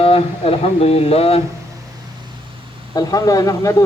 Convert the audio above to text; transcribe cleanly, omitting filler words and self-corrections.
Elhamdülillah. Elhamdülillah nahmeduhu.